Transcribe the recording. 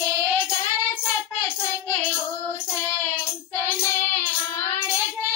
घर सत्संग हो से उसने आने।